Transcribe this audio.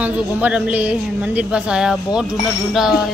ང་ཚོ་དགོན་པ་འགྲམ་ལ་मंदिर पास आया, बहुत ढूंढा ढूंढा।